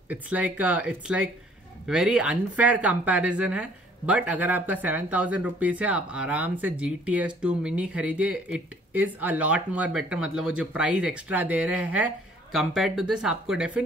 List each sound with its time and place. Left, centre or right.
0.1 s speech: centre